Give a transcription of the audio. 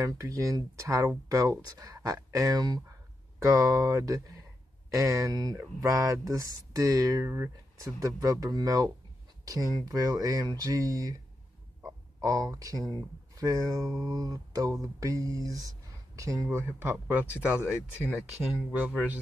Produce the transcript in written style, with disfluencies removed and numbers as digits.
Champion title belt. I am God and ride the steer to the rubber melt. King Will AMG, all King Will, throw the bees. King Will Hip Hop World 2018 at King Will versus.